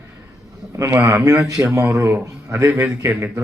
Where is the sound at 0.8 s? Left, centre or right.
Right.